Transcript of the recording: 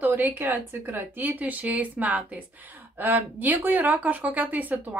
Tau reikia atsikratyti šiais metais. Jeigu yra kažkokia tai situacija,